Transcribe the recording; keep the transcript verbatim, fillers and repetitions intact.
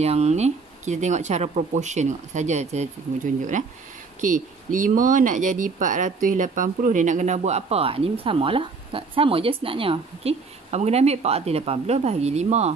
Yang ni kita tengok cara proportion saja saya tunjuk eh. Okey, lima nak jadi empat ratus lapan puluh, dia nak kena buat apa? Ni samalah. Sama je sebenarnya. Okey, kamu kena ambil empat ratus lapan puluh bahagi lima.